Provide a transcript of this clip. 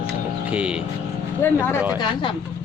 โอเค เพื่อนมาเอาราชการสั่ง